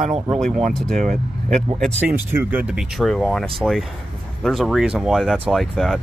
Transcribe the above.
I don't really want to do it. It seems too good to be true, honestly. There's a reason why that's like that.